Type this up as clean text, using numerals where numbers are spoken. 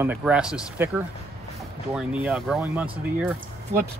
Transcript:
When the grass is thicker during the growing months of the year. Flips